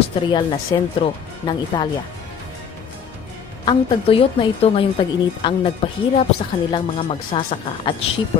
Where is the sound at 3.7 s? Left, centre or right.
Centre.